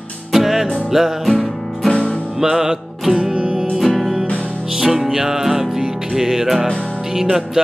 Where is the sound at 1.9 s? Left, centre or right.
Left.